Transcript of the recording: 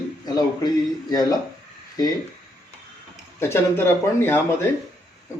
याला उकळी यायला हे. त्याच्यानंतर आपण ह्यामध्ये.